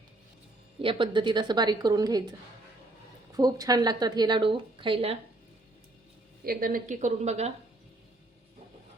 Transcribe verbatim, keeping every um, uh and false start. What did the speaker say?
या पद्धतीत असं बारीक करून घ्यायचं. खूप छान लागतात हे लाडू खायला, एकदा नक्की करून बघा.